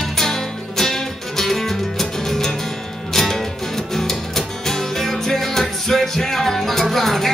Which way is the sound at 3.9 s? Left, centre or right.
Centre.